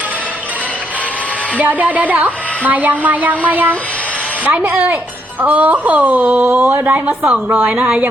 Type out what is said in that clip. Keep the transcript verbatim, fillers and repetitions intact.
เดี๋ยวเดี๋ยวเดี๋ยวเดี๋ยวมายังมายังมายัง ได้ไหมเอ่ย โอ้โห ได้มา สองร้อย นะคะยัง